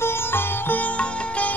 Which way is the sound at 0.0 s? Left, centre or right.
Left.